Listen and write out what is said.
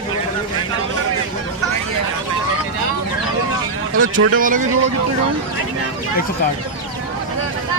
अरे छोटे वाले के जोड़ा कितने का है? 160।